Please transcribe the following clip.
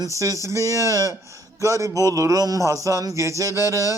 Sensizliğe, garip olurum hazan gecelere.